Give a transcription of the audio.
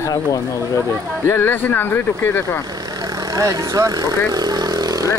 Have one already. Yeah, less than 100, okay, that one. Hey, this one. Okay. Less.